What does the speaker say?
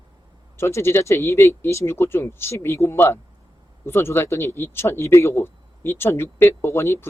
전체 지자체 226곳 중 12곳만 우선 조사했더니 2,200여 곳, 2,600억 원이.